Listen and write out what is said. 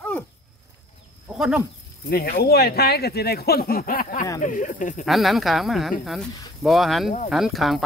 เอาคนนำ นี่ โอ้ย ท้ายก็สิได้คน หันข้างมา หัน บ่ หันข้าง